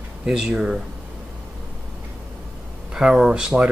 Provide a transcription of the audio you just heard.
There's your power slider.